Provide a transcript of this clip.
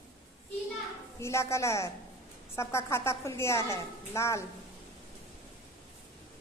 पीला कलर। सबका खाता खुल गया है। लाल।